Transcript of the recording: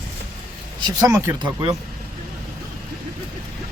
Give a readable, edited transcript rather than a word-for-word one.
13만 킬로 탔고요.